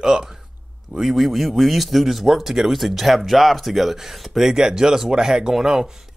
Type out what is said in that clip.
up. We used to do this work together. We used to have jobs together, but they got jealous of what I had going on.